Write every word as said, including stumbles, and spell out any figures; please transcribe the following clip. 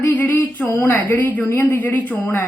دی جیہڑی چون ہے، جیہڑی یونین دی جیہڑی چون ہے۔